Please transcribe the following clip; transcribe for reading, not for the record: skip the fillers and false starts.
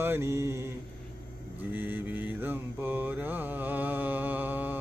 ജീവിതം പോരാ.